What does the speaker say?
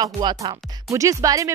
हुआ था। मुझे इस बारे में।